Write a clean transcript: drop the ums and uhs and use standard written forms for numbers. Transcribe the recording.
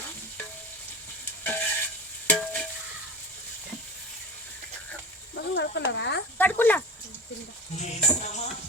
మొహం కడుక్కున్నావా? కడుక్కున్నా.